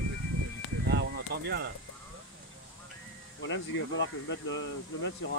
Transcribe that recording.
Ah, on entend bien là. Le problème, c'est qu'il va falloir que je le mette sur